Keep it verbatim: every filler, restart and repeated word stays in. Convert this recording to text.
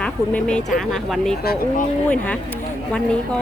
คุณแม่แม่จ๋านะวันนี้ก็อุ้ยนะคะวันนี้ก็